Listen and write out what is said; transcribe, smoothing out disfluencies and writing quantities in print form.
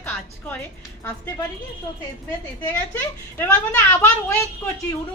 কাজ করে, আসতে পারিনি, তো শেষমেশ এসে গেছে। এবার মানে আবার ওয়েট করছি।